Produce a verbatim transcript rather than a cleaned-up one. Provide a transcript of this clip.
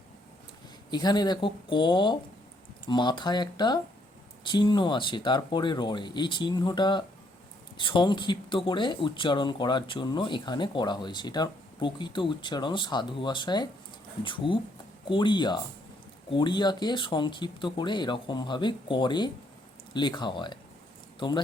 এখানে দেখো ক মাথায় একটা চিহ্ন আছে, তারপরে রয়ে, এই চিহ্নটা সংক্ষিপ্ত করে উচ্চারণ করার জন্য এখানে করা হয়েছে। এটার প্রকৃত উচ্চারণ সাধু ভাষায় ঝুপ করিয়া, করিয়াকে সংক্ষিপ্ত করে এরকমভাবে করে লেখা হয়। তোমরা।